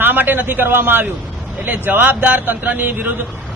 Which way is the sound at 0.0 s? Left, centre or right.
Right.